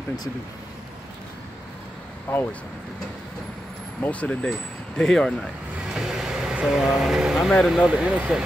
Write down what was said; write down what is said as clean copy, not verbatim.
To do. Always something to do. Most of the day, day or night. So I'm at another intersection.